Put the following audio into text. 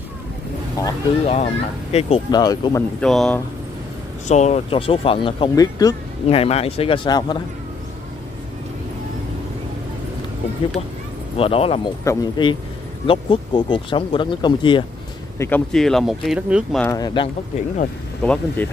Họ cứ mặc cái cuộc đời của mình cho số phận, không biết trước ngày mai sẽ ra sao hết á. Khủng khiếp quá. Và đó là một trong những cái góc khuất của cuộc sống của đất nước Campuchia. Thì Campuchia là một cái đất nước mà đang phát triển thôi. Cô bác anh chị.